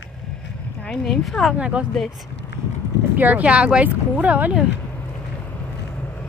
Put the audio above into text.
Ai, nem me fala um negócio desse. É pior que a água é escura, olha.